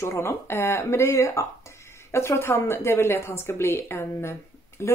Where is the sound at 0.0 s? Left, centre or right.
Left.